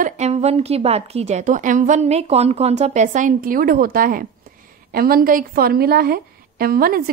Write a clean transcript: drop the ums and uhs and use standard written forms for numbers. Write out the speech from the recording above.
M1 की बात की जाए तो M1 में कौन कौन सा पैसा इंक्लूड होता है। M1 का एक फॉर्मूला है, M1 is